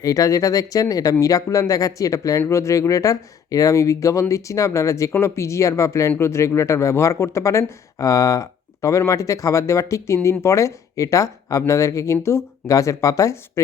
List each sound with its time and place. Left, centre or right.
0.0 s speech: left
12.7 s speech: left